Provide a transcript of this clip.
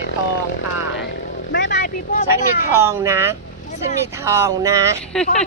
ทองค่ะ Bye bye people. ฉันมีทองนะ ฉันมีทองนะ